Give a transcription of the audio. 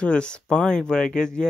For the spine, but I guess, yeah.